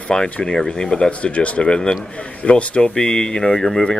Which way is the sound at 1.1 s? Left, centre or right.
Left.